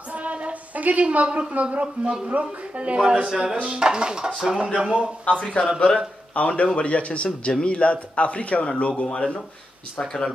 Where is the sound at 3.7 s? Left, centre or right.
Right.